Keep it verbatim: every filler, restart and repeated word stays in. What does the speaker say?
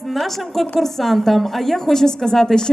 Нашим конкурсантам. А я хочу сказати, що.